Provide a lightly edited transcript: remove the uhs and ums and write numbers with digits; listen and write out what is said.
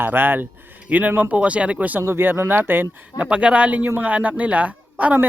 Yun naman po kasi ang request ng gobyerno natin na pag-aralin yung mga anak nila para